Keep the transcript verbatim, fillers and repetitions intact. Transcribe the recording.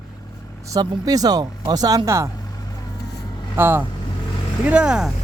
Sampung piso. O saan ka? Ah. Sige na.